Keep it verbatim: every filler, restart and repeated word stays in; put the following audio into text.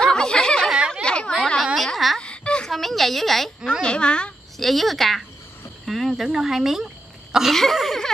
Vậy mà. Ủa, miếng hả? Sao miếng dày dữ vậy? Ừ. Vậy mà. Dày dữ rồi cà. Ừ, tưởng đâu hai miếng.